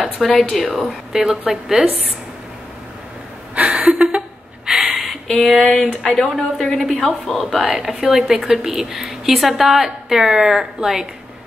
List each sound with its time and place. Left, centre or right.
0.4 s speech: centre
0.7 s a woman's voice: centre
3.5 s a sound: right
4.6 s a sound: centre
5.3 s a woman's voice: centre
7.7 s a woman's voice: centre